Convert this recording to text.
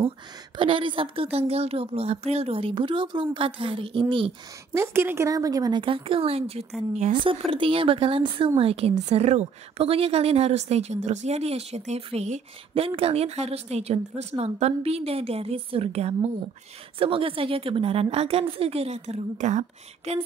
Pada hari Sabtu tanggal 20 April 2024 hari ini. Nah, kira-kira bagaimanakah kelanjutannya? Sepertinya bakalan semakin seru. Pokoknya kalian harus stay tune terus ya di SCTV. Dan kalian harus stay tune terus nonton Bidadari Surgamu. Semoga saja kebenaran akan segera terungkap dan